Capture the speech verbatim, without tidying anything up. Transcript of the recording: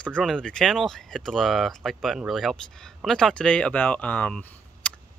For joining the channel. Hit the uh, like button, really helps. I want to talk today about um,